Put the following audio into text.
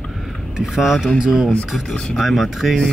Die Fahrt und so und einmal Training.